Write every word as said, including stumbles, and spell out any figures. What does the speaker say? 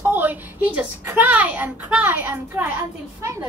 Toy. He just cry and cry and cry until finally.